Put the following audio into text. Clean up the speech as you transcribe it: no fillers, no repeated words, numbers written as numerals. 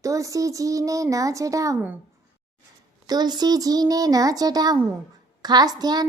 તુલસીજીને ન ચઢાવવું. તુલસીજીને ન ચઢાવવું. ખાસ ધ્યાન.